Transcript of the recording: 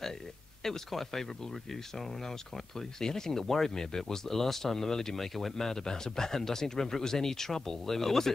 It was quite a favourable review, so and I was quite pleased. The only thing that worried me a bit was that the last time the Melody Maker went mad about a band, I seem to remember it was Any Trouble. They were Was it?